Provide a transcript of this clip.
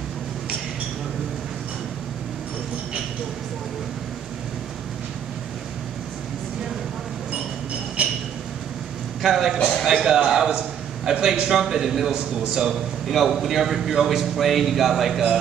Kind of like I played trumpet in middle school, so you know when you're always playing, you got like